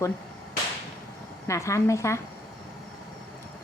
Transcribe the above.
คน น่าทานไหมคะ?